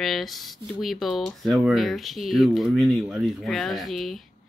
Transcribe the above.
Dwebble, Silver. Dude, we need at least one Drowzee.